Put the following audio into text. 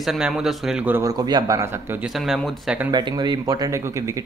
Jason Mahmood और सुनील ग्रोवर को भी आप बना सकते हो। Jason Mahmood second batting में भी इंपॉर्टेंट है क्योंकि विकेट